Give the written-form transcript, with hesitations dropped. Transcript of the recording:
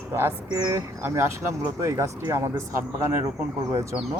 তো আজকে আমি আসলাম মূলত এই গাছটি আমাদের ছাদ বাগানে রোপণ করবো এর জন্য।